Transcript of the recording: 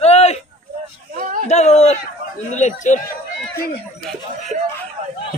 এই, কিতা খবর? বন্ধু লেকচার।